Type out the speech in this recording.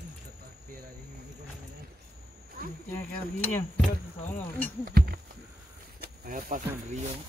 Tiene que ser bien fuerte esa onda. Allá pasa un río.